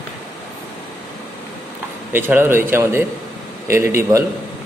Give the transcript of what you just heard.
এছাড়াও রয়েছে আমাদের এলইডি বাল্ব।